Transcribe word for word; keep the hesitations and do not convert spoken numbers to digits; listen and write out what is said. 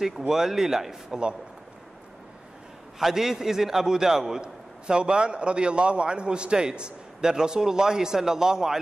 Worldly life. Allahu Akbar. Hadith is in Abu Dawood. Thawban radiyallahu anhu states that Rasulullah sallallahu.